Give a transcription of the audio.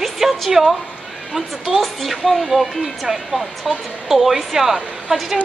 一下去哦，蚊子多喜欢我，跟你讲，哇，超级多一下，它就这样。